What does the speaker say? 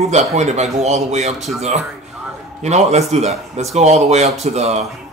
Prove that point if I go all the way up to the... You know what? Let's do that. Let's go all the way up to the...